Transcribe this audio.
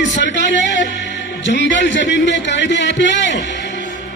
સરકારે જંગલ જમીનનો કાયદો આપ્યો.